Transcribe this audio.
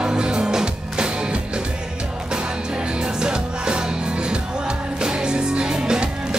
Room. With the radio on turned up so loud, no one hears us screaming.